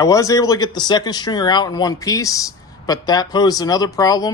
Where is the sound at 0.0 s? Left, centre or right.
Centre.